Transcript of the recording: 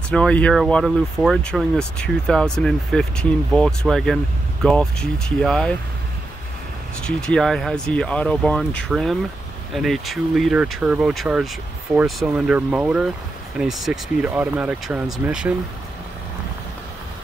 It's Noah here at Waterloo Ford showing this 2015 Volkswagen Golf GTI. This GTI has the Autobahn trim and a 2-liter turbocharged 4-cylinder motor and a 6-speed automatic transmission.